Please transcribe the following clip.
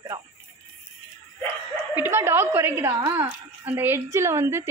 விட்டுமா talk குறைக்குதான் அந்த எட்ஜில் வந்து.